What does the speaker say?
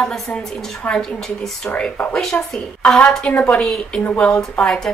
Lessons intertwined into this story, but we shall see. A Heart in the Body in the World by